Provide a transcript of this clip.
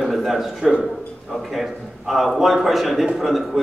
And that's true. Okay. One question I didn't put on the quiz.